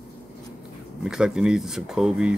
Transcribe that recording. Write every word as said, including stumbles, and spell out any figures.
I'm collecting these and some Kobe's.